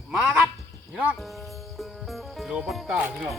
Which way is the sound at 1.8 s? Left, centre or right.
Centre.